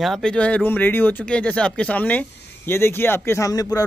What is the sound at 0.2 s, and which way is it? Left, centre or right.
Speech, centre.